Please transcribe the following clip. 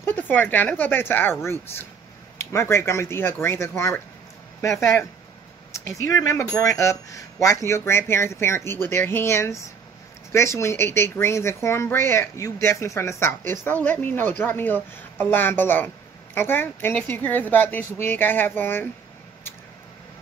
Put the fork down. Let's go back to our roots. My great grandma used to eat her greens and cornbread. Matter of fact, if you remember growing up watching your grandparents and parents eat with their hands, especially when you ate their greens and cornbread, you definitely from the South. If so, let me know. Drop me a line below. Okay? And if you're curious about this wig I have on,